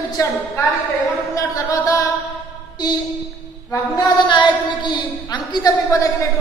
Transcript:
ఇచ్చాడు. కానీ ఇక్కడ ఏమనుకున్నాడు తర్వాత ఈ రఘునాథ నాయకునికి అంకితం ఇవ్వదగినటువంటి.